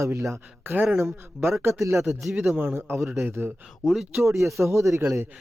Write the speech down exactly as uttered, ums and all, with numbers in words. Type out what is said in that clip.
കാരണം ബറക്കത്തില്ലാത്ത ജീവിതമാണ് അവരുടേത്. ഒളിച്ചോടിയ സഹോദരികളെ.